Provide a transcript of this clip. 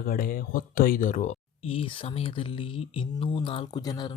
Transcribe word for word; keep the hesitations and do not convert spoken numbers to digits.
ಹೊತ್ತೊಯ್ದರು. ಈ ಸಮಯದಲ್ಲಿ ಇನ್ನೂ ನಾಲ್ಕು ಜನರನ್ನು.